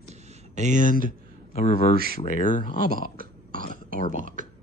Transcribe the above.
And a reverse rare Arbok. Arbok.